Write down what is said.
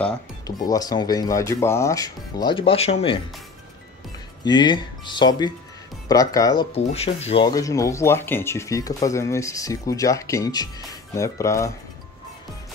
Tá? A tubulação vem lá de baixo, lá de baixão mesmo. E sobe pra cá, ela puxa, joga de novo o ar quente e fica fazendo esse ciclo de ar quente, né, pra